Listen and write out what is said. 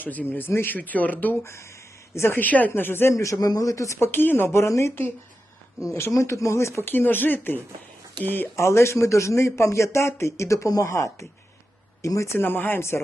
Землю, знищують цю орду, захищають нашу землю, щоб ми могли тут спокійно боронити, щоб ми тут могли спокійно жити. Але ж ми повинні пам'ятати і допомагати. І ми це намагаємося.